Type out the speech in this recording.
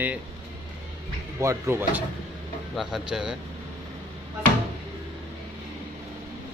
Wardrobe আছে রাখার জায়গায়।